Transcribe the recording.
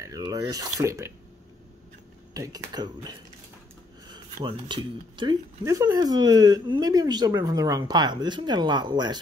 Let's flip it. Take your code. 1, 2, 3. This one has a... Maybe I'm just opening it from the wrong pile, but this one got a lot less.